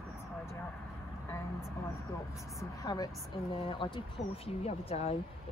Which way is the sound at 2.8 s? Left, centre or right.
Centre.